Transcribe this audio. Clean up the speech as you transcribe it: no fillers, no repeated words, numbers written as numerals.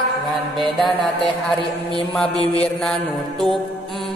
Ngan bedana teh ari mim mah biwirna nutup.